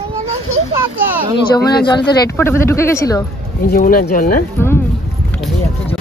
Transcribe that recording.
এই যমুনার জল তো রেড ফোর্টের ভিতরে ঢুকে গেছিল। এই যমুনার জল না? হুম।